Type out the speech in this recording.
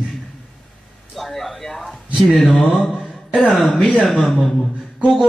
ရှိတယ်နော်။ အဲ့ဒါမေးရမှာမဟုတ်ဘူး။ ကိုကို။